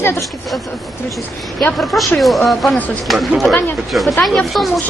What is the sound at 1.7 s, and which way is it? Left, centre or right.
A man's voice, centre.